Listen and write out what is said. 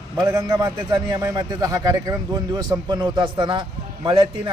मळगंगा मातेचा आणि यमाई मातेचा हा कार्यक्रम 2 दिवस संपन्न होत असताना मळ्यातील.